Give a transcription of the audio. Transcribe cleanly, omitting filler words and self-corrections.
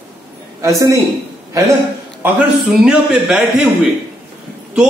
ऐसे नहीं है ना। अगर शून्य पे बैठे हुए तो।